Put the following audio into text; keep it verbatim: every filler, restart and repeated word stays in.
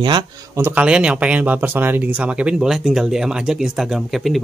Untuk kalian yang pengen banget personal reading sama Kevin, boleh tinggal D M aja ke Instagram Kevin di